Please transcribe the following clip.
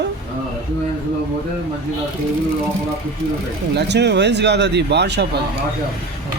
లక్ష్మీ వైన్స్లో పోతే మంచిగా టేబుల్ లోపల కుర్చీలు ఉంటాయి. లక్ష్మీ వైన్స్ కాదు అది, బార్ షాప్ అది. Bar shop.